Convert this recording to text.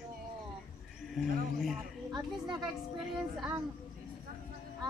At least naka-experience ang.